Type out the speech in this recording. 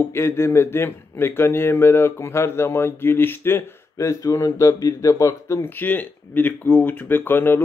Edemedim. Mekaniğe merakım her zaman gelişti ve sonunda bir de baktım ki bir YouTube kanalı.